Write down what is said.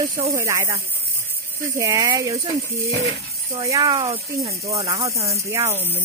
收回来的。之前尤胜奇说要订很多，然后他们不要，我们。